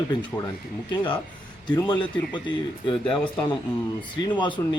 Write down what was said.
పెంచుకోవడానికి ముఖ్యంగా తిరుమల తిరుపతి దేవస్థానం శ్రీనివాసుని.